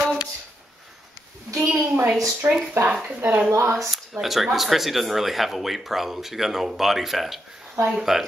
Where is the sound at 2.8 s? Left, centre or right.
Right.